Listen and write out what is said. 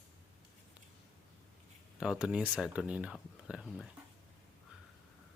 เอาตัวนี้ใส่ตัวนี้นะครับ ใส่ข้างใน